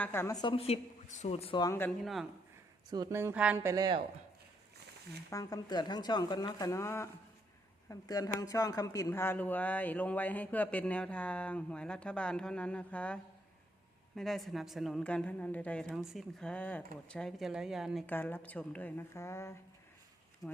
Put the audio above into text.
ค่ะมาส้มคลิปสูตรสองกันพี่น้อง สูตรหนึ่งผ่านไปแล้ว ฟังคำเตือนทั้งช่องกันเนาะค่ะเนาะ คำเตือนทางช่องคำปิ่นพารวย ลงไว้ให้เพื่อเป็นแนวทางหวยรัฐบาลเท่านั้นนะคะ ไม่ได้สนับสนุนการพนันใดๆทั้งสิ้นค่ะโปรดใช้วิจารณญาณในการรับชมด้วยนะคะ